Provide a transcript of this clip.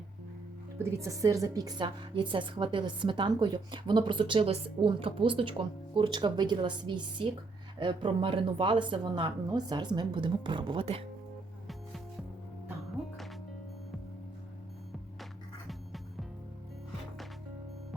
Подивіться, сир запікся, яйце схватилось сметанкою, воно просочилось у капусточку, курочка виділила свій сік, промаринувалася вона. Ну, зараз ми будемо пробувати. Так.